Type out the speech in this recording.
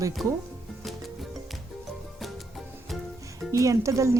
ಬೇಕು. ಈ ಹಂತದಲ್ಲಿ.